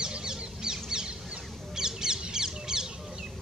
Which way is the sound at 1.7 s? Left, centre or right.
Centre.